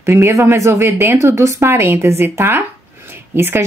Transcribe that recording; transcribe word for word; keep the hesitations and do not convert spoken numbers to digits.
Primeiro, vamos resolver dentro dos parênteses, tá? Isso que a